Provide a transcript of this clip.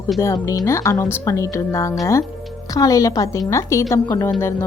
அப்படின்னு அனௌன்ஸ் பண்ணிட்டு இருந்தாங்க. காலையில் பார்த்தீங்கன்னா தீர்த்தம் கொண்டு வந்திருந்தோம்.